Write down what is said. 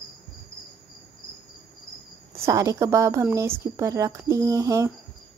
सारे कबाब हमने इसके ऊपर रख दिए हैं।